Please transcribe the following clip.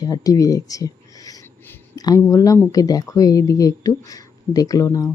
আর TV দেখছে। আমি বললাম ওকে দেখো এইদিকে একটু, দেখলো না।